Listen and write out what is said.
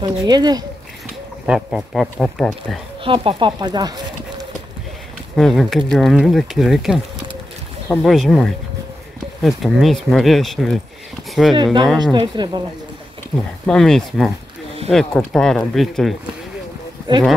Ne jede. Papa, papa, papa. Hapa, papa, da. Ne znam kaj bi vam ljudi rekao, a bože moj. Eto, mi smo riješili sve do danas. Što je trebalo. Da, pa mi smo eko par obitelj.